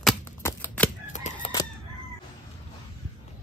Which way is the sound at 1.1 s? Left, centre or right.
Left.